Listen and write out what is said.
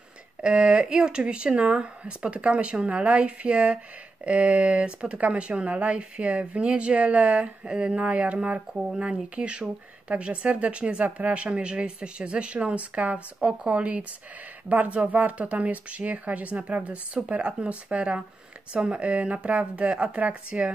I oczywiście spotykamy się na live'ie. Spotykamy się na live'ie w niedzielę na jarmarku na Nikiszu. Także serdecznie zapraszam, jeżeli jesteście ze Śląska, z okolic. Bardzo warto tam jest przyjechać, jest naprawdę super atmosfera. Są naprawdę atrakcje.